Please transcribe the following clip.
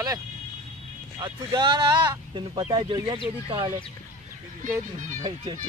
آ توں جا نا۔ تینوں پتہ اے جوئیا کیہدی کال اے؟ کیہدی؟ بھائی چاچے۔